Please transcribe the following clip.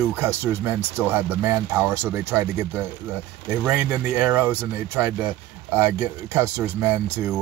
Custer's men still had the manpower, so they tried to get they reined in the arrows and they tried to get Custer's men to